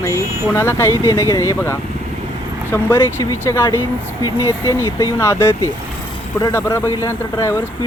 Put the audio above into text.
नाही, कोणाला काही देणं घेणं. हे बघा, 100-120च्या गाडी स्पीडने येते आणि इथं येऊन आदळते. पुढं डबरा बघितल्यानंतर ड्रायव्हर स्पीड.